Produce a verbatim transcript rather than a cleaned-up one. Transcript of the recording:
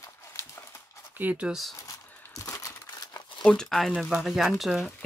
Geht es. Und eine Variante.